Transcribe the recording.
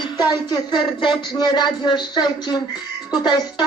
Witajcie serdecznie, Radio Szczecin. Tutaj.